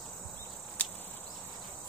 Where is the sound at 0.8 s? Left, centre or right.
Centre.